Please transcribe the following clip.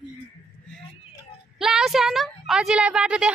ल आऊ सानो, अजीलाई बाटो।